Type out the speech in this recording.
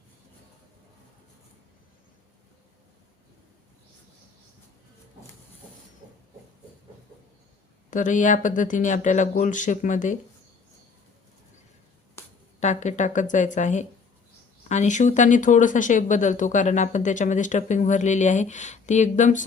तर या पद्धतीने आपल्याला गोल शेपमध्ये टाके टाकत जायचं आहे आणि शिवताना थोडासा शेप बदलतो, कारण आपण त्याच्यामध्ये स्टफिंग भरलेली आहे, ती एकदम.